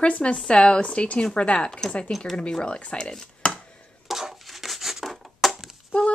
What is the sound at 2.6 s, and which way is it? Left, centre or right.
Speech, left.